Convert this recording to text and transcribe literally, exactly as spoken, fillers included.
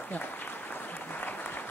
Ja.